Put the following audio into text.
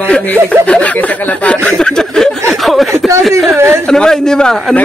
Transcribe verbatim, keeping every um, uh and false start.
Ang hilig sa baril kaysa kalapati. Ano ba, hindi ba? Ano ba?